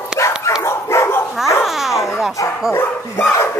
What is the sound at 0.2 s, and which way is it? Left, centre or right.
Dog, left.